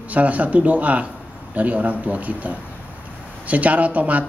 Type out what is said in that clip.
Salah satu doa dari orang tua kita. Secara otomatis.